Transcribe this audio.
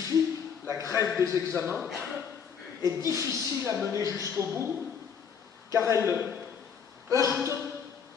La grève des examens est difficile à mener jusqu'au bout, car elle heurte.